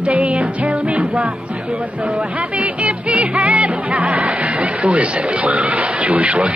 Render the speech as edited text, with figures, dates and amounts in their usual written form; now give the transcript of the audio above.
Stay and tell me why he was so happy if he had a tie. Who is that clown? Jewish lucky.